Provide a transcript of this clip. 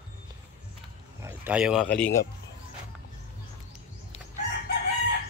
Tayo mga kalingap.